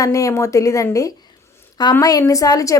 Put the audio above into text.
ఏమో తెలీదండి. ఆ అమ్మాయి ఎన్నిసార్లు.